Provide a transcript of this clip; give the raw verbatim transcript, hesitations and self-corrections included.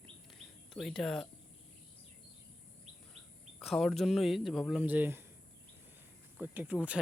তো এটা খাওয়ার জন্যই যে ভাবলাম যে কয়েকটা একটু উঠাই।